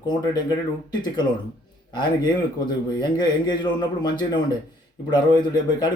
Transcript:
కోమటిరెడ్డి వెంకటరెడ్డి ఉట్టి తిక్కలోడు. ఆయనకి ఏమి యంగేజ్లో ఉన్నప్పుడు మంచిగానే ఉండే, ఇప్పుడు 65-70 కాడికి.